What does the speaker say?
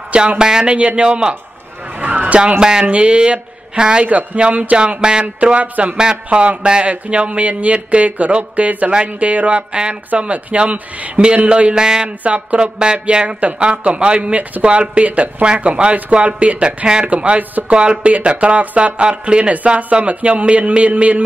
ចង់បានទេញាតិញោម? ចង់បានញាតិហើយ ក៏ខ្ញុំចង់បានទ្រព្យសម្បត្តិផងដែរ ឲ្យខ្ញុំមានញាតិគេគោរព គេស្រឡាញ់ គេរាប់អាន សូមឲ្យខ្ញុំមានលុយឡានសពគ្រប់បែបយ៉ាងទាំងអស់ កុំឲ្យមានស្គាល់ពាក្យតែខ្វះ កុំឲ្យស្គាល់ពាក្យតែខាត កុំឲ្យស្គាល់ពាក្យតែក្រខ្សត់អត់ឃ្លានឯសោះ សូមឲ្យខ្ញុំមានមានមាន។